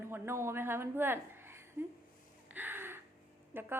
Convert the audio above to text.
หัวโนไหมคะเพื่อนๆ แล้วก็